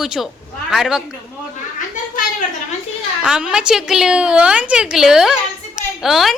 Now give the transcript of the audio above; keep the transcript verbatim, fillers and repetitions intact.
కూర్చో, అరవ. అమ్మ చిక్కులు, ఓన్ చిక్కులు, ఓన్.